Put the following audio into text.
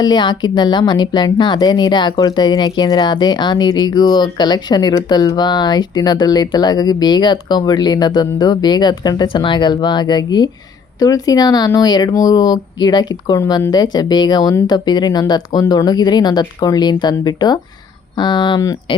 ಅಲ್ಲಿ ಹಾಕಿದ್ನಲ್ಲ ಮನಿ ಪ್ಲ್ಯಾಂಟ್ನ, ಅದೇ ನೀರೇ ಹಾಕೊಳ್ತಾ ಇದ್ದೀನಿ. ಯಾಕೆಂದರೆ ಅದೇ ಆ ನೀರಿಗೂ ಕಲೆಕ್ಷನ್ ಇರುತ್ತಲ್ವಾ, ಇಷ್ಟು ದಿನ ಅದರಲ್ಲಿ ಐತಲ್ಲ, ಹಾಗಾಗಿ ಬೇಗ ಹತ್ಕೊಂಡ್ಬಿಡ್ಲಿ ಅನ್ನೋದೊಂದು, ಬೇಗ ಹತ್ಕೊಂಡ್ರೆ ಚೆನ್ನಾಗಲ್ವಾ. ಹಾಗಾಗಿ ತುಳಸಿನ ನಾನು 2-3 ಗಿಡ ಕಿತ್ಕೊಂಡು ಬಂದೆ. ಬೇಗ ಒಂದು ತಪ್ಪಿದರೆ ಇನ್ನೊಂದು ಒಂದು ಒಣಗಿದ್ರೆ ಇನ್ನೊಂದು ಹತ್ಕೊಳ್ಳಿ ಅಂತ ಅಂದ್ಬಿಟ್ಟು.